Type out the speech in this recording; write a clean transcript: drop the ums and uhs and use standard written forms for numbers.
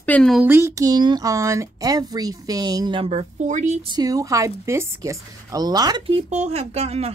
Been leaking on everything. Number 42, hibiscus. A lot of people have gotten the